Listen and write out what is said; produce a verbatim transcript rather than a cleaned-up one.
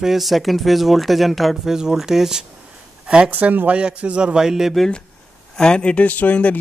Phase, second phase voltage and third phase voltage. X and Y axis are Y labeled, and it is showing the